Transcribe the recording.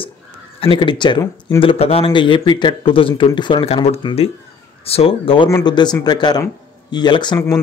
అని ఇక్కడ ఇచ్చారు. ఇందులో ప్రధానంగా AP TET 2024 అని కనబడుతుంది. సో గవర్నమెంట్ ఉద్దేశం ప్రకారం ఈ ఎలక్షన్కి ముందు.